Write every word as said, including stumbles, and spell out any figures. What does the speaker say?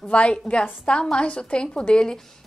vai gastar mais o tempo dele.